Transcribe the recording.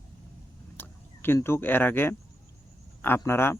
কিন্তু এর আগে আপনারা।